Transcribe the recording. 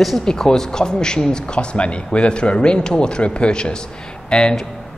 This is because coffee machines cost money, whether through a rental or through a purchase. And